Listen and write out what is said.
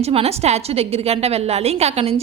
మనం స్టాచ్యూ దగ్గరికంటే వెళ్ళాలి. ఇంకా అక్కడ నుంచి.